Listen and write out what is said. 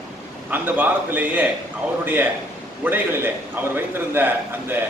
அந்த வாரத்திலேயே அவருடைய உடைகளிலே அவர் வைத்திருந்த அந்த